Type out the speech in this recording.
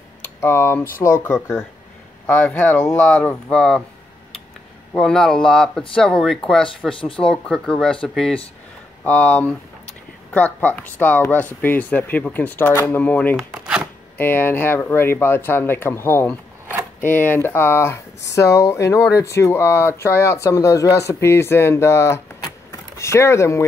slow cooker. I've had a lot of, well, not a lot, but several requests for some slow cooker recipes, crockpot style recipes that people can start in the morning and have it ready by the time they come home. And so in order to try out some of those recipes and share them with